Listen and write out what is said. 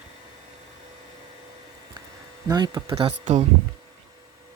No i po prostu.